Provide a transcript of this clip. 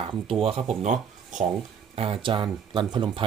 3 ตัวครับผมเนาะของอาจารย์รันพนมไพร